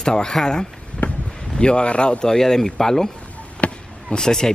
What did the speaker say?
Esta bajada, yo agarrado todavía de mi palo. No sé si hay